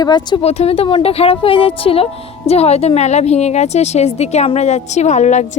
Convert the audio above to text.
পাচ্ছ, প্রথমে তো মনটা খারাপ হয়ে যাচ্ছিলো যে হয়তো মেলা ভেঙে গেছে, শেষ দিকে আমরা যাচ্ছি, ভালো লাগছে।